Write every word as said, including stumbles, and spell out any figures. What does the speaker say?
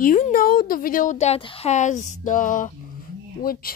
You know the video that has the which.